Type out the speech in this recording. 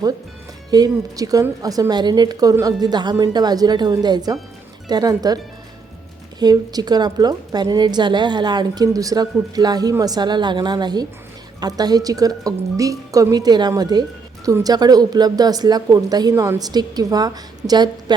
हे चिकन असं मॅरिनेट करून अगदी 10 मिनटं बाजूला ठेवून द्यायचं. त्यानंतर हे चिकन आपलं मॅरिनेट झालं आहे, ह्याला आणखीन दुसरा कुठलाही मसाला लागणार नाही. आता हे चिकन अगदी कमी तेलामध्ये तुमच्याकडे उपलब्ध असलेला कोणताही नॉनस्टिक किंवा ज्या.